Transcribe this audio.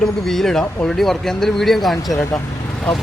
നമുക്ക് വീലിടാം. Already work ചെയ്യാൻ എന്തെങ്കിലും വീഡിയോ കാണിച്ചു തരാം കേട്ടോ.